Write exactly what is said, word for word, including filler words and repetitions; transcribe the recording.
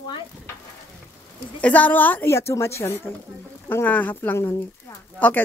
Is that a lot? Yeah, too much yun. Mga half lang nun yun. Okay.